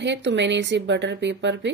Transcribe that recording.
है। तो मैंने इसे बटर पेपर पे।